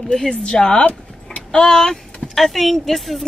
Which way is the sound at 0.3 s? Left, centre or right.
Left.